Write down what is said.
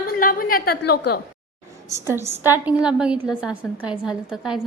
लांबून लांबून येतात लोक. तर स्टार्टिंगला बघितलंच असन काय झालं तर काय झालं.